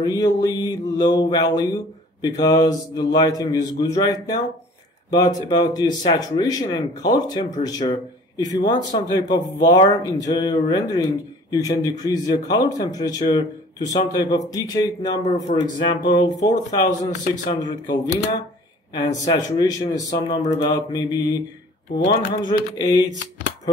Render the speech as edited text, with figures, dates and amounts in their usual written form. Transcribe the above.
Really low value because the lighting is good right now. But about the saturation and color temperature, if you want some type of warm interior rendering, you can decrease the color temperature to some type of decade number, for example 4600 Kelvina, and saturation is some number about maybe 108%.